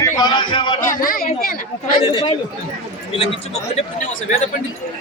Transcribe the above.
వీళ్ళకి ఇచ్చి మొక్కుంటే పుణ్యం వస్తుంది. వేద పండితులు.